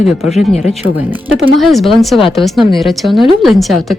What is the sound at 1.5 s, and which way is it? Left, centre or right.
Speech, centre.